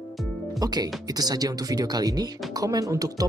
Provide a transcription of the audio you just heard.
Oke, itu saja untuk video kali ini. Komen untuk top